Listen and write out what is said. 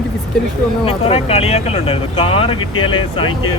Physical issue വന്നാൽ പിന്നെ കുറെ കളിയാക്കലുണ്ടായിരുന്നു, കാറ് കിട്ടിയാലേ സായിക്ക്.